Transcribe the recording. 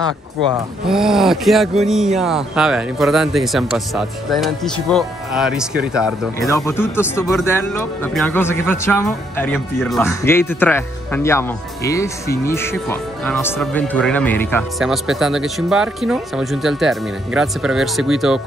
Acqua. Ah, che agonia. Vabbè, l'importante è che siamo passati. Dai in anticipo a rischio ritardo. E dopo tutto sto bordello, la prima cosa che facciamo è riempirla. Gate 3, andiamo. E finisce qua la nostra avventura in America. Stiamo aspettando che ci imbarchino. Siamo giunti al termine. Grazie per aver seguito.